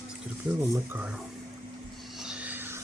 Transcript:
Закріпили, вмикаємо.